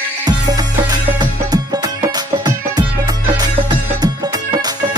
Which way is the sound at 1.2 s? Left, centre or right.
Centre.